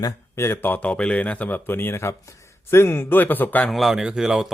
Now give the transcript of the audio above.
นะไม่อยากจะต่อต่อไปเลยนะสำหรับตัวนี้นะครับ ซึ่งด้วยประสบการณ์ของเราเนี่ยก็คือเรา